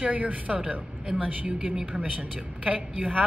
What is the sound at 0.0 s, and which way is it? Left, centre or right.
A woman's voice, right.